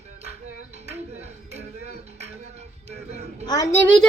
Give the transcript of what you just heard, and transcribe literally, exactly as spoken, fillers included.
Anne video.